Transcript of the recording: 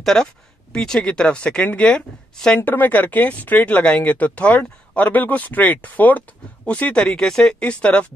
तरफ, पीछे की तरफ second gear, centre में करके स्ट्रेट लगाएंगे तो थर्ड और बिल्कुल स्ट्रेट फोर्थ। उसी तरीके से इस तरफ।